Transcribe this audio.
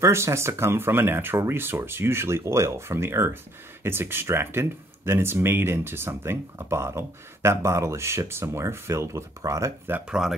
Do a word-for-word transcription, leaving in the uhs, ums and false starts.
First has to come from a natural resource, usually oil from the earth. It's extracted, then it's made into something, a bottle. That bottle is shipped somewhere, filled with a product. That product